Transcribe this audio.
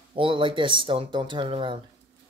Hold it like this. Don't turn it around.